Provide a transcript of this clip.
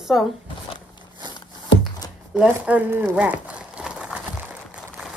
So let's unwrap.